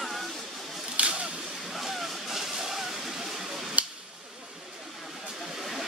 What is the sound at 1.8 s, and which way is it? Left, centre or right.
Vehicle, centre.